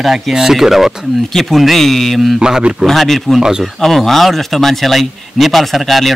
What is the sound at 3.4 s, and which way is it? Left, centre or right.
Speech, centre.